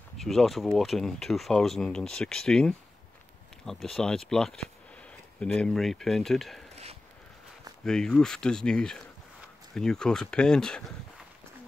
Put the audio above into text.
She was out of water in 2016, had the sides blacked, the name repainted. The roof does need a new coat of paint.